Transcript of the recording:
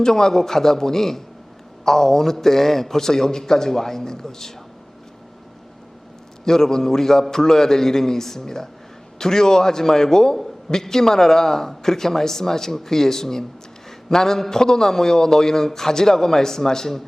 순종하고 가다 보니 어느 때 벌써 여기까지 와 있는 거죠. 여러분, 우리가 불러야 될 이름이 있습니다. 두려워하지 말고 믿기만 하라, 그렇게 말씀하신 그 예수님. 나는 포도나무요 너희는 가지라고 말씀하신.